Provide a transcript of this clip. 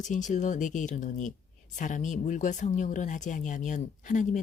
진실로 네게 이르노니 사람이 물과 성령으로 나지 아니하면 하나님의